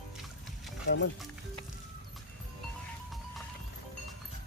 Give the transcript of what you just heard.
Kaman.